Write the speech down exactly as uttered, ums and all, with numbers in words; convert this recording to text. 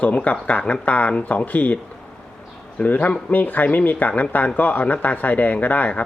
สมกับกากน้ำตาลสองขีด หรือถ้าไม่ใครไม่มีกากน้ำตาลก็เอาน้ำตาลทรายแดงก็ได้ครับ